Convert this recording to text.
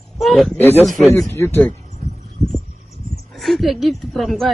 We're just friends. You take. This is a gift from God.